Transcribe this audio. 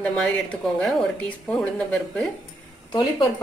இந்த மாதிரி எடுத்துக்கோங்க. ஒரு டீஸ்பூன் உளுந்தம்பருப்பு, தொளிப்பருப்பு.